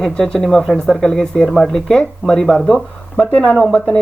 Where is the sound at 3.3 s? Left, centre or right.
Left.